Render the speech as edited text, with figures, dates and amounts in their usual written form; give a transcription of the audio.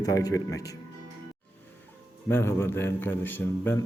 Takip etmek. Merhaba değerli kardeşlerim. Ben